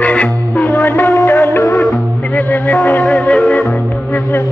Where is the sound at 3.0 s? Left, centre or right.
Centre.